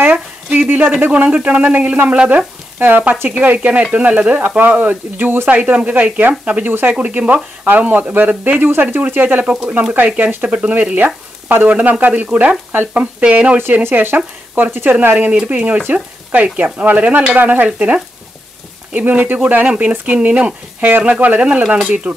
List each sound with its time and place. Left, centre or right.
0.5 s speech: right
1.0 s frying: right
7.6 s speech: right
9.5 s frying: right
13.8 s speech: right
15.4 s frying: right